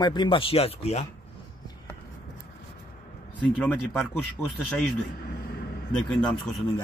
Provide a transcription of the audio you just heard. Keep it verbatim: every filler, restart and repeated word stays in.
Mai plimbat și azi cu ea. Sunt kilometri parcurși o sută șaizeci și doi de când am scos-o din garaj.